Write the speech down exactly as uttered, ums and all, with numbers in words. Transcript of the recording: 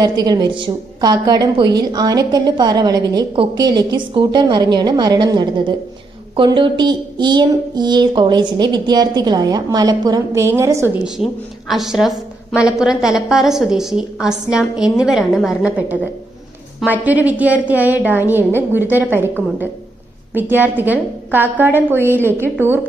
വിദ്യാർത്ഥികൾ മരിച്ചു. കാക്കാടംപൊയിൽ ആനക്കല്ലുപാറ വളവിലെ കൊക്കയിലേക്ക് സ്കൂട്ടർ മറിഞ്ഞാണ് മരണം നടന്നത്. Kondotty E M E A കോളേജിലെ വിദ്യാർത്ഥികളായ മലപ്പുറം വേങ്ങര സ്വദേശി അഷ്റഫ്, മലപ്പുറം തലപ്പാറ സ്വദേശി അസ്ലാം എന്നിവരാണ് മരണപ്പെട്ടത്. മറ്റൊരു വിദ്യാർത്ഥിയായ ഡാനിയലിന് ഗുരുതര പരിക്കുമുണ്ട്. വിദ്യാർത്ഥികൾ കാക്കാടംപൊയിലേക്ക് ടൂർ.